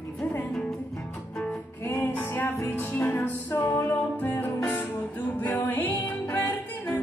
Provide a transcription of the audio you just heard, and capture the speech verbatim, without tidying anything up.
Irriverente che si avvicina solo per un suo dubbio impertinente.